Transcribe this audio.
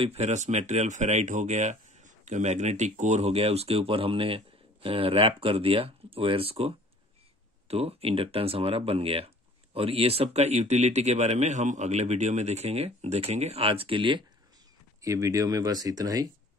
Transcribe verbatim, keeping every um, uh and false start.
Ferrous material ferrite हो गया, magnetic core हो गया, उसके ऊपर हमने रैप कर दिया वायर्स को, तो इंडक्टेंस हमारा बन गया। और ये सब का यूटिलिटी के बारे में हम अगले वीडियो में देखेंगे देखेंगे। आज के लिए ये वीडियो में बस इतना ही।